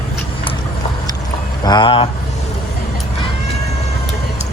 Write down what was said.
ปลา